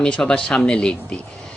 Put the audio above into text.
আমি সবার সামনে লিড দিই।